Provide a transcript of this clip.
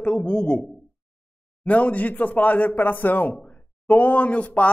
pelo Google. Não digite suas palavras de recuperação. Tome os passos.